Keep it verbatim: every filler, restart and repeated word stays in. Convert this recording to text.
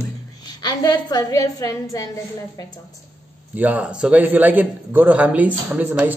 And they're for real friends and they're like pets also. Yeah. So guys, if you like it, go to Hamleys. Hamleys is a nice.